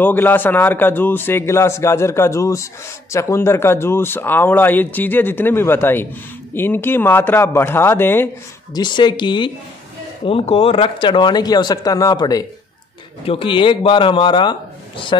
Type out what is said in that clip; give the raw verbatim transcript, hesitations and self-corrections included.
दो गिलास अनार का जूस, एक गिलास गाजर का जूस, चकुंदर का जूस, आंवला, ये चीज़ें जितने भी बताई इनकी मात्रा बढ़ा दें, जिससे कि उनको रक्त चढ़वाने की आवश्यकता ना पड़े। क्योंकि एक बार हमारा।